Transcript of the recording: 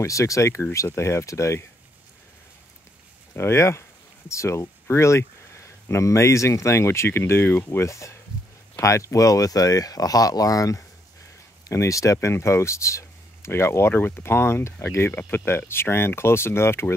6 acres that they have today. So yeah, it's a really an amazing thing what you can do with a hot line and these step-in posts. We got water with the pond. I put that strand close enough to where